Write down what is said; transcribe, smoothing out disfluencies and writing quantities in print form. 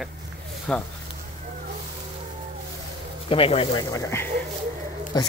Huh. Come here, come here, come here, come here, come here. Let's